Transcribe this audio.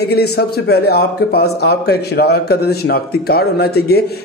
के लिए सबसे पहले आपके पास आपका एक शनाख्ती कार्ड होना चाहिए।